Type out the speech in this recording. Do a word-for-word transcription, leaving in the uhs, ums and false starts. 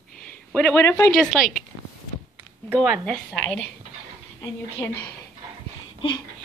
What, what if I just like go on this side and you can...